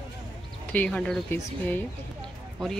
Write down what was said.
300 rupees में है ये। और ये।